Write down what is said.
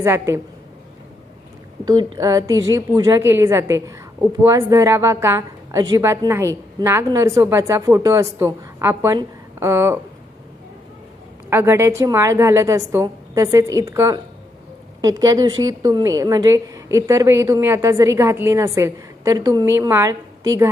जाते. तिची पूजा केली जाते. उपवास धरावा का? अजिबात नाही. नाग नरसोबाचा फोटो असतो. आपण आघाड्याची माळ घालत असतो. तसेच इतक्या दिवशी तुम्ही म्हणजे इतर वेळी तुम्ही आता जरी घातली नसेल तर तुम्ही माळ ती.